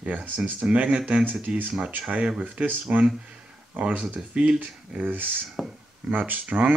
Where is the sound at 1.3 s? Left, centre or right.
Centre.